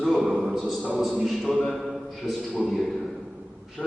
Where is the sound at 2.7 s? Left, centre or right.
Centre.